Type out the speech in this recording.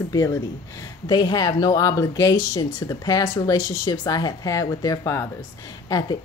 They have no obligation to the past relationships I have had with their fathers. At the